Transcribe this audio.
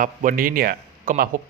ครับวันนี้เนี่ยก็มาพบ